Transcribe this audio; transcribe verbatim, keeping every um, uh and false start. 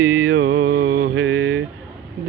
দিও হে।